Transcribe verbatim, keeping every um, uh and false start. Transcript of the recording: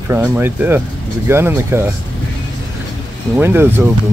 Crime right there. There's a gun in the car. The window's open.